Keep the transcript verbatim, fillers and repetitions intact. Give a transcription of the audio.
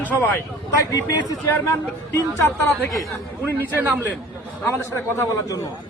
সবাই। তাই DPSC chairman তিন চার তলা থেকে উনি নিচে নামলেন আমাদের সাথে কথা বলার জন্য।